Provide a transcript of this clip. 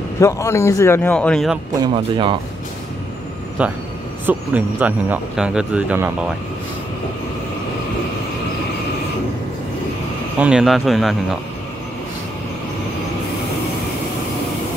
前往2014前往2013不一马之前在树林站停靠，下一个字就南八位。终点站树林站停靠。